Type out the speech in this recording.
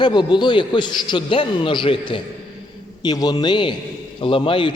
Треба було якось щоденно жити. І вони, ламаючи